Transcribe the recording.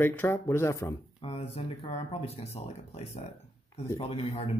Break Trap? What is that from? Zendikar. I'm probably just gonna sell like a playset because it's probably gonna be hard to.